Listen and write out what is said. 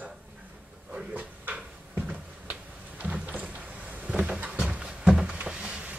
How are you?